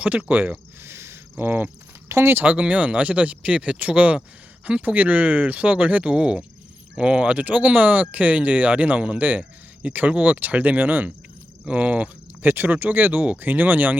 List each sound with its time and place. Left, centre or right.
0.0 s speech: right
0.8 s a sound: right
1.5 s speech: right
2.0 s speech: right
2.3 s speech: right
12.4 s speech: right